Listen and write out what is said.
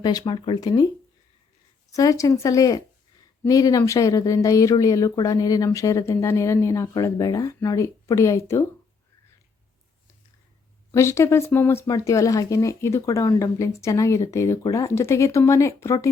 Paste ಮಾಡ್ಕೊಳ್ತೀನಿ. Soya ಚಂಕ್ಸಲ್ಲಿ ನೀರಿನ ಅಂಶ ಇರೋದ್ರಿಂದ, ಈರುಳ್ಳಿಯಲ್ಲೂ ಕೂಡ ನೀರಿನ ಅಂಶ ಇರೋದ್ರಿಂದ ನೀರನ್ನು ಏನು ಹಾಕೊಳ್ಳೋದು ಬೇಡ. ನೋಡಿ, ಪುಡಿ ಆಯಿತು. ವೆಜಿಟೇಬಲ್ಸ್ ಮೋಮೋಸ್ ಮಾಡ್ತೀವಲ್ಲ, ಹಾಗೆಯೇ ಇದು ಕೂಡ ಒಂದು ಡಂಪ್ಲಿಂಗ್ಸ್ ಚೆನ್ನಾಗಿರುತ್ತೆ ಇದು ಕೂಡ. ಜೊತೆಗೆ ತುಂಬಾ ಪ್ರೋಟೀನ್.